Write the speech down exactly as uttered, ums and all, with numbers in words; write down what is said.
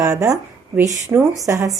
Vishnu Sahasra.